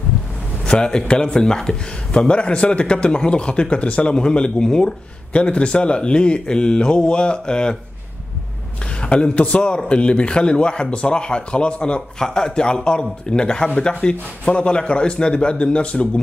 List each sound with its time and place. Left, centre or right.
0.7 s speech: centre
9.0 s speech: left